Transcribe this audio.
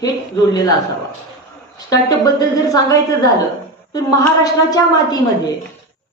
थेट जोडलेला असावा. स्टार्टअपबद्दल जर सांगायचं झालं तर महाराष्ट्राच्या मातीमध्ये.